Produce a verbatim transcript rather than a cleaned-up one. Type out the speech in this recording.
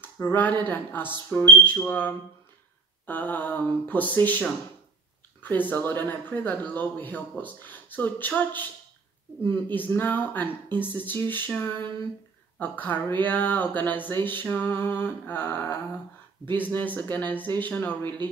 rather than a spiritual um, position. Praise the Lord. And I pray that the Lord will help us. So church is now an institution, a career organization, a business organization, or religion.